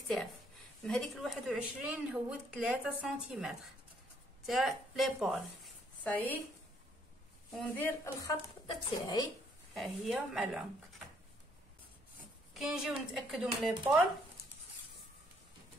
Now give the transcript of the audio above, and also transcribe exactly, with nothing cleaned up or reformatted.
كتاف من هذيك الواحد وعشرين هو ثلاثة سنتيمتر تاع l'épaule. Ça y est، وندير الخط تاعي ها هي مع العنق. كي نجيو نتاكدوا من l'épaule.